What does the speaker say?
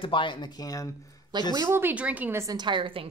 To buy it in the can. Like, we will be drinking this entire thing.